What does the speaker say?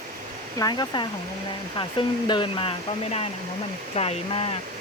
ร้านกาแฟของโรงแรมค่ะ ซึ่งเดินมาก็ไม่ได้นะ เพราะมันไกลมาก